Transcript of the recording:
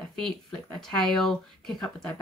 Feet, flick their tail, kick up with their